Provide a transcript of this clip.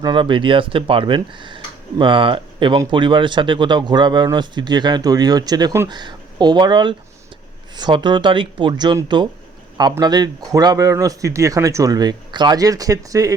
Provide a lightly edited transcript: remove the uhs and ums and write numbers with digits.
আপনারা বেরিয়ে আসতে পারবেন এবং পরিবারের সাথে কোথাও ঘোরা বেড়ানোর স্থিতি এখানে তৈরি হচ্ছে। দেখুন, ওভারঅল 17 তারিখ পর্যন্ত আপনাদের ঘোরা বেড়ানোর স্থিতি এখানে চলবে। কাজের ক্ষেত্রে।